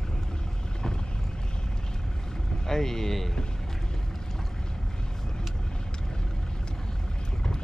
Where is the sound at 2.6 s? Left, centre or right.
Centre.